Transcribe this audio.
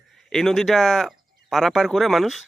এই নদীটা পারাপার করে মানুষ।